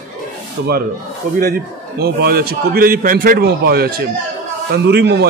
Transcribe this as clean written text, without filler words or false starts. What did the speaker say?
তোমার কবিরাজি মোমো পাওয়া যাচ্ছে, কবিরাজি প্যান ফ্রাইড মোমো পাওয়া যাচ্ছে, তন্দুরি মোমো।